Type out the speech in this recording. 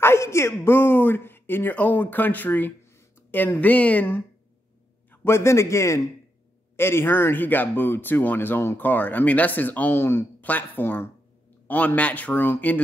How you get booed in your own country and then, but then again, Eddie Hearn, he got booed too on his own card. I mean, that's his own platform on Matchroom, in